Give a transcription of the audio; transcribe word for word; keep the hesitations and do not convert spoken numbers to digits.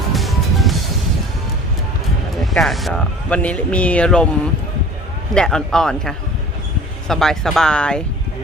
บรรยากาศก็วันนี้มีลม แดดอ่อนๆค่ะ สบายๆ